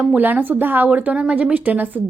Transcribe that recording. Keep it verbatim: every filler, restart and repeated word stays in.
मुलांना सुद्धा हा आवडतो ना, माझ्या मिस्टरांना सुद्धा.